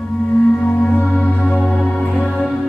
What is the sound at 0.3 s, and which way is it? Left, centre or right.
Music, left.